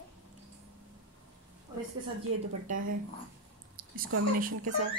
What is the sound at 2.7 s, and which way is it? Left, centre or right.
A woman's voice, right.